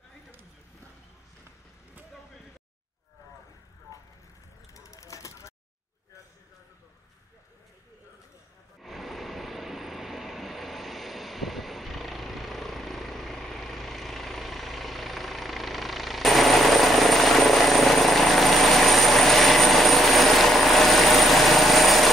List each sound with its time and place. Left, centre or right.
4.7 s vehicle: left
8.8 s vehicle: centre